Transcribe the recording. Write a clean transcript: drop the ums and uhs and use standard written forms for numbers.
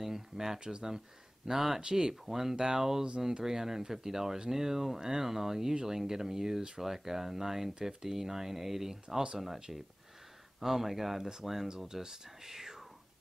Matches them. Not cheap. $1,350 new. I don't know. Usually you can get them used for like a $950, $980. It's also not cheap. Oh my god, this lens will just... Whew.